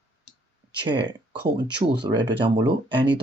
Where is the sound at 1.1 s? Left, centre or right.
Centre.